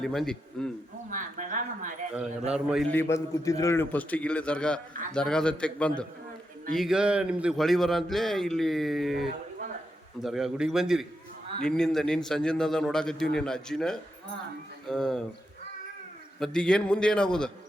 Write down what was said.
ಇಲ್ಲಿ ಮಂದಿ. ಎಲ್ಲಾರು ಇಲ್ಲಿ ಬಂದು ಕೂತಿದ್ರು ನೀವು ಫಸ್ಟಿಗೆ ಇಲ್ಲಿ ದರ್ಗಾದ ತೆಕ್ ಬಂದು. ಈಗ ನಿಮ್ದು ಹೊಳಿ ಬರ ಅಂತಲೇ ಇಲ್ಲಿ ದರ್ಗಾ ಗುಡಿಗೆ ಬಂದಿರಿ. ನಿನ್ನಿಂದ ನಿನ್ನ ಸಂಜೆಯಿಂದ ನೋಡಾಕತ್ತೀವಿ ನಿನ್ನ ಅಜ್ಜಿನ. ಮತ್ತು ಈಗೇನು ಮುಂದೆ ಏನಾಗೋದು?